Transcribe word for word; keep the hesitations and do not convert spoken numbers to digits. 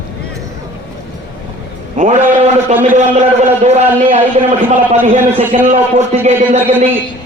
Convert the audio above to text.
మూడవ రౌండ్ తొమ్మిది వందల అడుగుల దూరాన్ని ఐదు నిమిషముల పదిహేను సెకండ్లో పూర్తి చేయడం జరిగింది.